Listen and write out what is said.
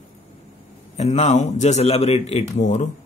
And now just elaborate it more.